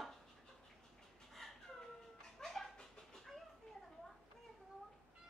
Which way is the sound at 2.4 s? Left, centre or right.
Centre.